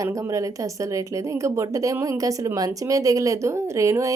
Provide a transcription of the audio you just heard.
కనకాంబరాలు అయితే అస్సలు రేట్లేదు. ఇంకా బుడ్డదేమో ఇంకా అసలు మంచమే దిగలేదు. రేణు.